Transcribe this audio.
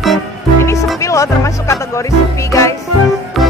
Ini sepi loh, termasuk kategori sepi guys.